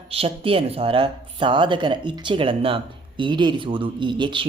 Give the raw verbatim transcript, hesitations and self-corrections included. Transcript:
ಶಕ್ತಿಯ ಅನುಸಾರ ಸಾಧಕನ ಇಚ್ಛೆಗಳನ್ನು ಈಡೇರಿಸುವುದು ಈ ಯಕ್ಷಿ.